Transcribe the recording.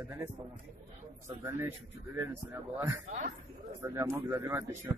Донецк помог, чтобы в дальнейшем чуть уверенность у меня была, чтобы я мог забивать еще.